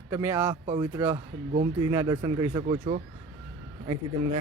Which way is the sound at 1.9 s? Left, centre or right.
Centre.